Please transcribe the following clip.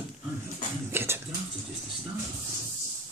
Get it.